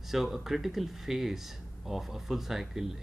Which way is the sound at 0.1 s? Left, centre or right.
Centre.